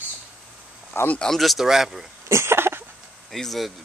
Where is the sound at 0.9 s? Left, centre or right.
Left.